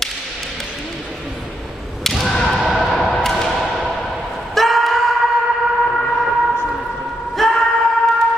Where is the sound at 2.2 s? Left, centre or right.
Centre.